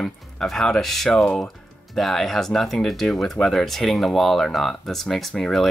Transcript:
Of how to show that it has nothing to do with whether it's hitting the wall or not. This makes me really